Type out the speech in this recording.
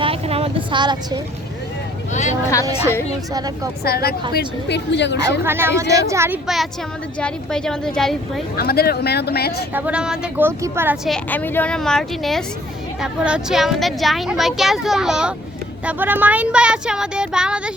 এখানে আমাদের স্যার আছে, খাচ্ছে। স্যাররা স্যাররা পেট পূজা করছে। ওখানে আমাদের জারিফ ভাই আছে, আমাদের জারিফ ভাই, যে আমাদের জারিফ ভাই। আমাদের man of the match. তারপরে আমাদের গোলকিপার আছে এমিলিয়ানো মার্টিনেস। তারপর হচ্ছে আমাদের জাহিন ভাই ক্যাচ ধরলো। তারপরে মাহিন ভাই আছে আমাদের বাংলাদেশ।